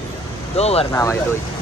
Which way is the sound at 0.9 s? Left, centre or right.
Centre.